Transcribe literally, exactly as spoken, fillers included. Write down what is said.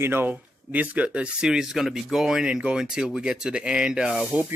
You know, this uh, series is gonna be going and going till we get to the end. I uh, hope you.